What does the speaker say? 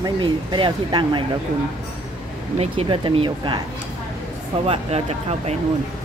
ไม่ได้เอาที่ตั้งมาอีกแล้วคุณ ไม่คิดว่าจะมีโอกาส เพราะว่าเราจะเข้าไปนู่น